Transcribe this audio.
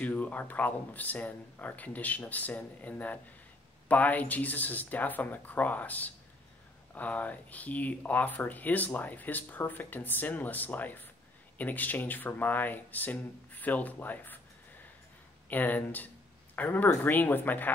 To our problem of sin, our condition of sin, and that by Jesus' death on the cross, he offered his life, his perfect and sinless life, in exchange for my sin-filled life. And I remember agreeing with my